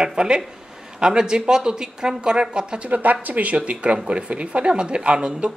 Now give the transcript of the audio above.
ফলে আমরা যে পথ অতিক্রম করার কথা ছিল তার চেয়ে বেশি অতিক্রম করে ফেলি, ফলে আমাদের আনন্দ।